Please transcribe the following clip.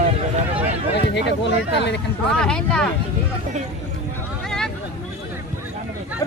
ସେଇଟା ଗୋଲ ହେଇତାହେଲେ।